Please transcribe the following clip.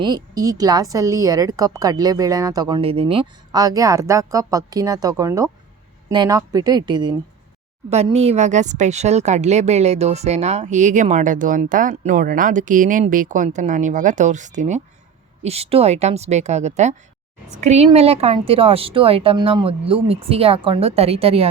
ಈ ಗ್ಲಾಸಲ್ಲಿ 2 ಕಪ್ ಕಡಲೆಬೇಳೆನ ತೊಗೊಂಡಿದ್ದೀನಿ. ಹಾಗೆ ಅರ್ಧ ಕಪ್ ಅಕ್ಕಿನ ತೊಗೊಂಡು ನೆನಾಕ್ಬಿಟ್ಟು ಇಟ್ಟಿದ್ದೀನಿ. ಬನ್ನಿ, ಇವಾಗ ಸ್ಪೆಷಲ್ ಕಡಲೆಬೇಳೆ ದೋಸೆನ ಹೇಗೆ ಮಾಡೋದು ಅಂತ ನೋಡೋಣ. ಅದಕ್ಕೆ ಏನೇನು ಬೇಕು ಅಂತ ನಾನಿವಾಗ ತೋರಿಸ್ತೀನಿ. ಇಷ್ಟು ಐಟಮ್ಸ್ ಬೇಕಾಗುತ್ತೆ. ಸ್ಕ್ರೀನ್ ಮೇಲೆ ಕಾಣ್ತಿರೋ ಅಷ್ಟು ಐಟಮ್ನ ಮೊದಲು ಮಿಕ್ಸಿಗೆ ಹಾಕ್ಕೊಂಡು ತರಿ ತರಿಯಾಗಿ.